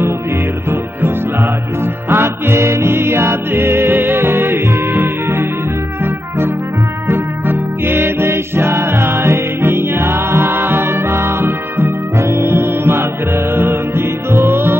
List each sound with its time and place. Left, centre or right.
2.0 s music: right
7.1 s music: right